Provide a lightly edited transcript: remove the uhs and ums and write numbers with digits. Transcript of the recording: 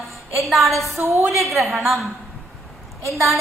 എന്താണ് സൂര്യഗ്രഹണം? എന്താണ്?